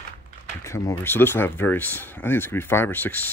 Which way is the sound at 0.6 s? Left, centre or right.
Centre.